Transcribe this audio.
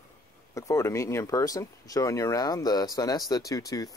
Look forward to meeting you in person, showing you around the Sunesta 223.